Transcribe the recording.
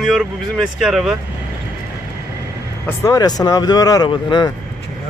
Bu bizim eski araba. Aslında var ya, Hasan abi de var arabadan ha.